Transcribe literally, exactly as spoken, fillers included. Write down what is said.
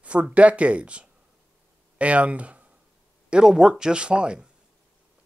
for decades, and it'll work just fine.